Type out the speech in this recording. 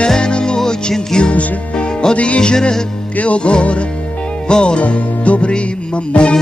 Tene ll'uocchie 'nchiuse, vo' dicere che 'o core vola d' 'o primmo ammore.